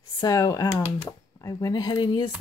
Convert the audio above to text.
So I went ahead and used